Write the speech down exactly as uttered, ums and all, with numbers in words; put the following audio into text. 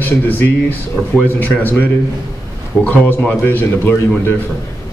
Disease or poison transmitted will cause my vision to blur you indifferent.